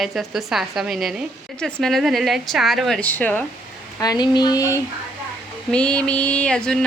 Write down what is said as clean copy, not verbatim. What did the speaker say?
असतो 6-6 महिन्याने. चष्म्याला झालेलं आहे 4 वर्ष आणि मी अजून.